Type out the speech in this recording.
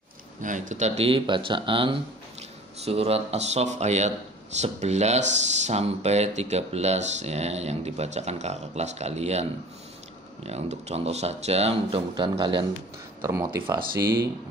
Nah, itu tadi bacaan surat As-Saff ayat 11 sampai 13 ya, yang dibacakan kakak kelas kalian. Ya, untuk contoh saja, mudah-mudahan kalian termotivasi.